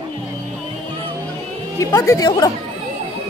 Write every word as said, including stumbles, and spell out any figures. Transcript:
引っ張っててよ、ほら。